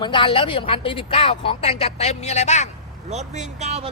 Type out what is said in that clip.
มือนกันแล้วที่สำคัญปี 19 ของแต่งจัดเต็มมีอะไรบ้าง รถวิ่ง